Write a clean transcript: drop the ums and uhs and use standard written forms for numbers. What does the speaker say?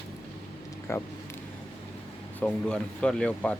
ครับ ส่งด่วนรวดเร็วปลอด